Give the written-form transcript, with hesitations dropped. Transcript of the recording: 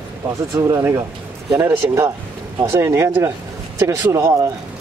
保持植物的那个原来的形态啊。所以你看这个树的话呢。